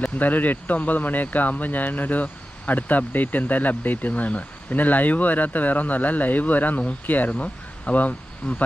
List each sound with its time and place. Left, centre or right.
0.2 s speech: left